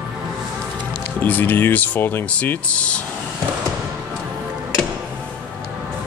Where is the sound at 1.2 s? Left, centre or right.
Left.